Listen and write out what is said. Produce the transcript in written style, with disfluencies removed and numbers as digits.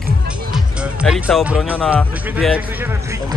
Elita obroniona, bieg.